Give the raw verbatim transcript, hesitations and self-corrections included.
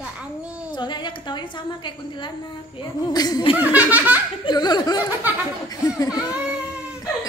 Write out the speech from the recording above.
Soalnya ayah ketawanya sama kayak kuntilanak ya. Loh, loh, loh.